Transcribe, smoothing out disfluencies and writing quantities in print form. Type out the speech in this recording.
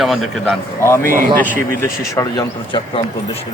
আমাদেরকে দান করো। আমিন। দেশি বিদেশি ষড়যন্ত্র চক্রান্ত দেশের।